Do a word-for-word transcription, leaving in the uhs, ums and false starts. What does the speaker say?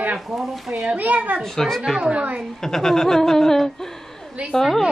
We have a She likes purple paper. one. Oh.